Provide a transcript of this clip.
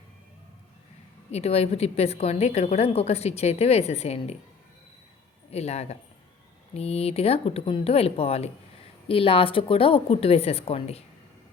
ఇటువైపు తిప్పేసుకోండి. ఇక్కడ కూడా ఇంకొక స్టిచ్ అయితే వేసేసేయండి. ఇలాగా నీట్గా కుట్టుకుంటూ వెళ్ళిపోవాలి. ఈ లాస్ట్ కూడా ఒక కుట్టు వేసేసుకోండి.